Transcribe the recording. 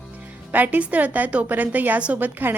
Patties तळताय तोपर्यंत यासोबत खाण्या.